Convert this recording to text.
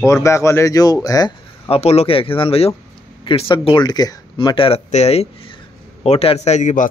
और बैक वाले जो है अपोलो के है किसान भाइयों, कृषक गोल्ड के मटर रखते हैं। और टायर साइज की बात।